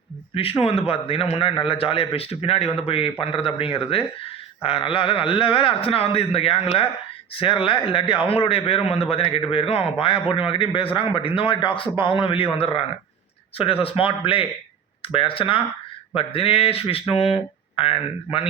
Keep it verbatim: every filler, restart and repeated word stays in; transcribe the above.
விஷ்ணு வந்து பார்த்தீங்கன்னா முன்னாடி நல்லா ஜாலியாக பேசிட்டு பின்னாடி வந்து போய் பண்ணுறது அப்படிங்கிறது அஹ், நல்லா இல்லை. நல்ல வேளை அர்ச்சனா வந்து இந்த கேங்கில் சேரலை. இல்லாட்டி அவங்களுடைய பேரும் வந்து பார்த்தீங்கன்னா கெட்டு போயிருக்கும். அவங்க மாயா பூர்ணிமா கிட்டையும் பேசுகிறாங்க. பட் இந்த மாதிரி டாக்ஸ் அப்போ அவங்களும் வெளியே வந்துடுறாங்க. So it is a smart play by Archana. But Dinesh, Vishnu and Mani.